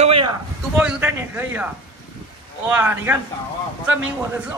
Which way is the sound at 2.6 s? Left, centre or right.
Centre.